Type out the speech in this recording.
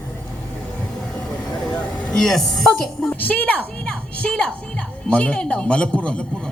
Yes. Okay, Sheela, Sheela, Sheela ഉണ്ടോ? മലപ്പുറം.